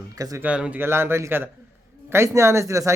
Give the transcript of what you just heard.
कसं काय म्हणजे काय लहान राहिली का आता? काहीच नाही आणायचं तिला.